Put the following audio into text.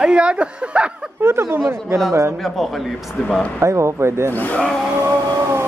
Ay, gago! Puta ba? Ganun ba yan? Zombie apocalypse, di ba? Ay, oo, pwede yan, ah.